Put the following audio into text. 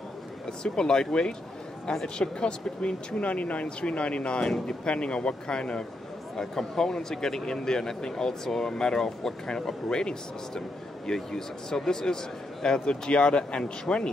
It's super lightweight, and it should cost between $299 and $399, depending on what kind of components you're getting in there, and I think also a matter of what kind of operating system you're using. So this is the Giatta N20.